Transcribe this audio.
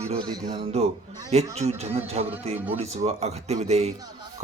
ವಿರೋಧಿ ದಿನದಂದು ಹೆಚ್ಚು ಜನಜಾಗೃತಿ ಮೂಡಿಸುವ ಅಗತ್ಯವಿದೆ.